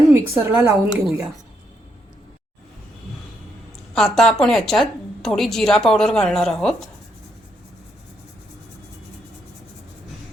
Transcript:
मिक्सरला लावून घेऊया. आता आपण याच्यात थोडी जिरा पावडर घालणार आहोत.